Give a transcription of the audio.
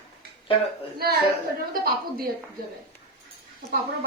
কেন? না, ওটার মধ্যে পাঁপড় দিয়ে যাবে, পাঁপড়।